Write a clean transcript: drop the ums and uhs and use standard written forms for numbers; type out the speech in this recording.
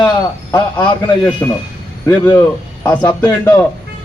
Organisation రేపు ఆ సత్తా ఏంటో.